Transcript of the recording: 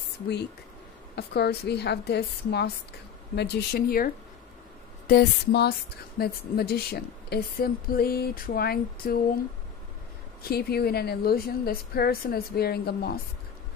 Week. Of course, we have this masked magician here. This masked magician is simply trying to keep you in an illusion. This person is wearing a mask.